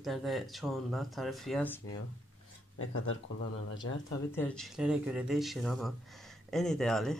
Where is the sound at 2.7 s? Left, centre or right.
Left.